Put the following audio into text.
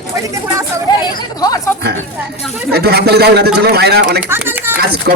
হ্যাঁ, একটু হাততালি দাও ওনাদের জন্য, মায়েরা অনেক কাজ।